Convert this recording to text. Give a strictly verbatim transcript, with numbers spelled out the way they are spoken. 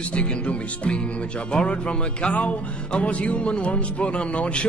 Sticking to me spleen, which I borrowed from a cow. I was human once, but I'm not sure.